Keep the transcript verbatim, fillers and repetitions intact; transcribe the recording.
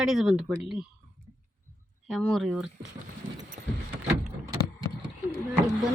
गाडीच बंद पडली ह्या मोरीवरती. गाडी बंद.